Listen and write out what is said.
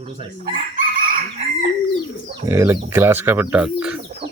এগুলো গ্লাস কাপের ডাক।